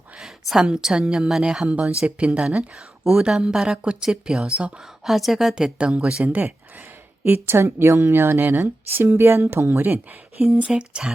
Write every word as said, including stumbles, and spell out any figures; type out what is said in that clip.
삼천 년 만에 한 번씩 핀다는 우담바라 꽃이 피어서 화제가 됐던 곳인데 이천육 년에는 신비한 동물인 흰색